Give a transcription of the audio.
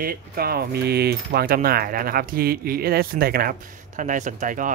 ก็มีวางจำหน่ายแล้วนะครับที่ ESS Syntex นะครับ ท่านใดสนใจก็